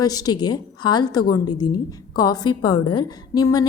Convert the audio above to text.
ಫಸ್ಟಿಗೆ ಹಾಲು ತೊಗೊಂಡಿದ್ದೀನಿ, ಕಾಫಿ ಪೌಡರ್, ನಿಮ್ಮನೆ.